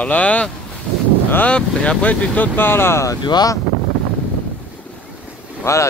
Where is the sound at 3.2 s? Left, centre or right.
Left.